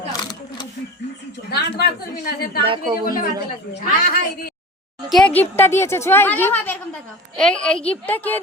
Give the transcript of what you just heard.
দাঁত বার করবি না, সে দাঁত বেরিয়ে বলে বাজে লাগবে। কে গিফটটা দিয়েছে ছোঁয়া? এই গিফট, এই গিফটটা কে?